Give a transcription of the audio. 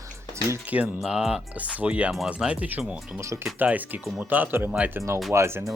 Тільки на своєму. А знаєте чому? Тому що китайські комутатори, майте на увазі, не